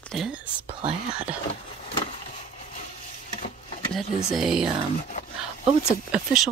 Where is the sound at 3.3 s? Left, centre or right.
Left.